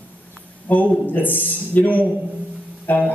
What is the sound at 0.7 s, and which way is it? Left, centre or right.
A man's voice, left.